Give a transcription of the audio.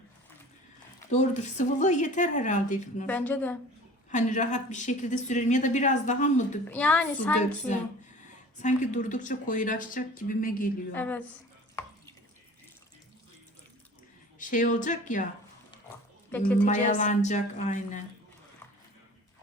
Doğrudur. Sıvılığı yeter herhalde İlknur. Bence de. Hani rahat bir şekilde sürerim ya da biraz daha mı Yani su sanki. döksem? Sanki durdukça koyulaşacak gibime geliyor. Evet. Şey olacak ya. Bekleteceğiz. Mayalanacak aynen.